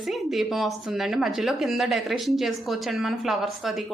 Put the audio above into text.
దీపం వస్తుందండి. మధ్యలో కింద డెకరేషన్ చేసుకోవచ్చండి మన ఫ్లవర్స్ అది.